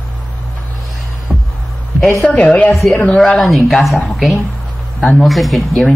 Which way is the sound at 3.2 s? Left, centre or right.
Centre.